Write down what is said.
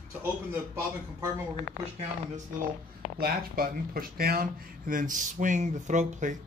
To open the bobbin compartment, we're going to push down on this little latch button, push down, and then swing the throat plate.